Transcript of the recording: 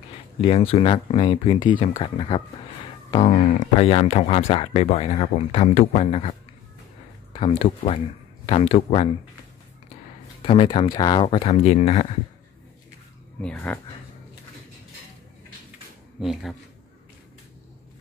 เลี้ยงสุนัขในพื้นที่จำกัดนะครับ ต้องพยายามทำความสะอาดบ่อยๆนะครับ ผมทำทุกวันนะครับ ทำทุกวันทำทุกวัน ถ้าไม่ทำเช้าก็ทำเย็นนะฮะ เนี่ยครับ นี่ครับ